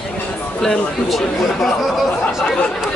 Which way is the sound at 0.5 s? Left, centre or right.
Left.